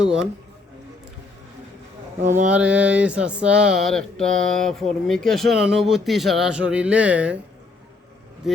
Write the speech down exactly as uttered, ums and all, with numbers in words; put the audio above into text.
আমার এই চাচার একটা ফর্মিকেশন অনুভূতি সারা শরীরে।